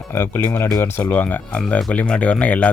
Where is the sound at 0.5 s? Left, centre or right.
Left.